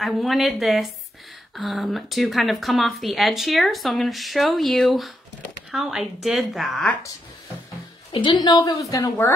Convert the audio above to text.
I wanted this to kind of come off the edge here. So I'm going to show you how I did that. I didn't know if it was going to work.